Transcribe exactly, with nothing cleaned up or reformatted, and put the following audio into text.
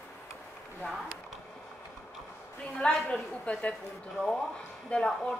Da? Prin library U P T punct ro, de la.